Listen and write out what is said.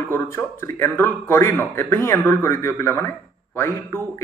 କରୁଛ। ଯଦି ଏନରୋଲ କରିନ, ଏବେ ହିଁ ଏନରୋଲ କରିଦିଅ ପିଲାମାନେ। Why to.